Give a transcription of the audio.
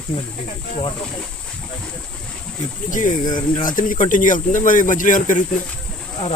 Water. ఎప్పటి నుంచి? రాత్రి నుంచి కంటిన్యూ వెళ్తుందా, మరి మధ్యలో ఏమైనా పెరుగుతుందా?